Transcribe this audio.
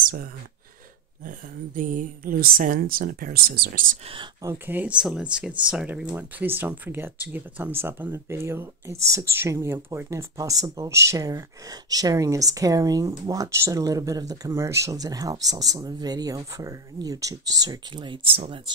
The loose ends and a pair of scissors. Okay, so let's get started, everyone. Please don't forget to give a thumbs up on the video. It's extremely important. If possible, share. Sharing is caring. Watch a little bit of the commercials. It helps also the video for YouTube to circulate. So let's